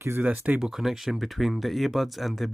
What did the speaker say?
Gives you that stable connection between the earbuds and the